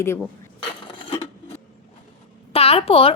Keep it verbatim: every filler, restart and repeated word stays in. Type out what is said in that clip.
দেব। তারপর।